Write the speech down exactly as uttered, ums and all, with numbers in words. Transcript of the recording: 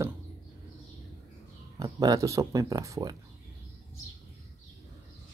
Não. Mato barato eu só ponho pra fora.